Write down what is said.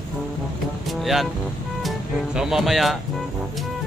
Ayan. So mamaya.